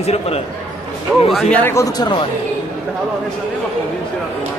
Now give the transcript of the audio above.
Sira para. Oh, ami haree kotuk sira no. Ita halo hanesan ne'e mak konvinse sira atu mai.